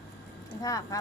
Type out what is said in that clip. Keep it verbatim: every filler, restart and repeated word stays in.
ค่ะครับ